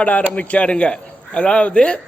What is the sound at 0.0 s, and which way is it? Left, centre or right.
A man's voice, left.